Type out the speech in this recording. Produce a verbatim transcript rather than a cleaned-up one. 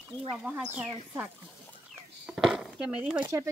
Y vamos a echar el saco. Que me dijo Chepe.